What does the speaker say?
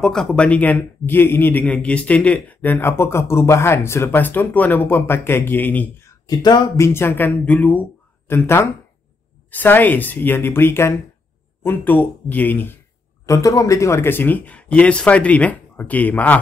Apakah perbandingan gear ini dengan gear standard dan apakah perubahan selepas tuan-tuan dan puan pakai gear ini? Kita bincangkan dulu tentang saiz yang diberikan untuk gear ini. Tuan-tuan boleh tengok dekat sini, EX5 Dream eh. Okey, maaf.